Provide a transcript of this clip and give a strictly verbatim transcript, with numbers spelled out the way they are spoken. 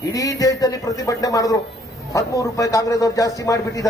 ಇಡೀ ದೇಶದಲ್ಲಿ ಪ್ರತಿಭಟನೆ ಮಾಡಿದ್ರು. ಹದಿಮೂರು ರೂಪಾಯಿ ಕಾಂಗ್ರೆಸ್ ಅವ್ರು ಜಾಸ್ತಿ ಮಾಡಿಬಿಟ್ಟಿದ್ದಾರೆ.